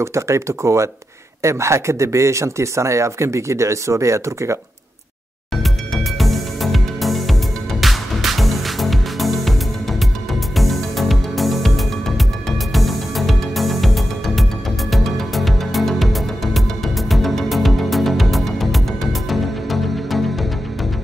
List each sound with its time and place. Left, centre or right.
0.0 s speech: right
6.1 s music: centre
10.5 s music: centre